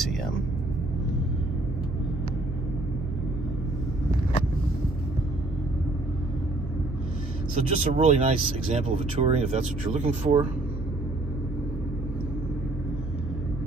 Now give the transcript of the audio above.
So just a really nice example of a touring if that's what you're looking for.